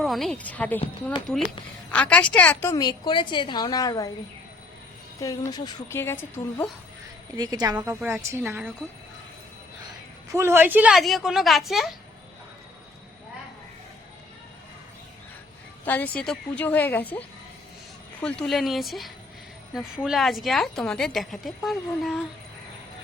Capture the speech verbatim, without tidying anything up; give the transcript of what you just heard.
অনেক ছাদে এগুলো তুলি। আকাশটা এত মেঘ করেছে ধারণা আর বাইরে। তো এগুলো সব শুকিয়ে গেছে, তুলবো। এদিকে জামা কাপড় আছে নানা রকম। ফুল হয়েছিল আজকে কোনো গাছে? তো আজকে সে তো পুজো হয়ে গেছে, ফুল তুলে নিয়েছে। না, ফুল আজকে আর তোমাদের দেখাতে পারবো না।